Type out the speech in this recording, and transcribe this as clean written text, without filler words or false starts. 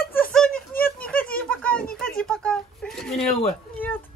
Соник, нет, не ходи пока, не ходи пока. من هو؟ Нет.